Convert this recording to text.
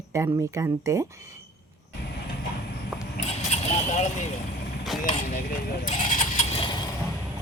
పెట్టాను మీకు అంతే.